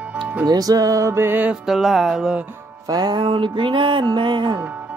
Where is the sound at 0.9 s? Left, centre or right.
Right.